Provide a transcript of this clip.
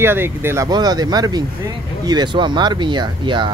De la boda de Marvin. Sí. Y besó a Marvin y a